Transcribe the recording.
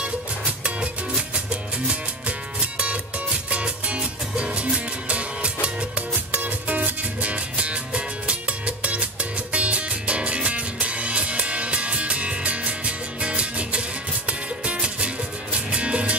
(no speech)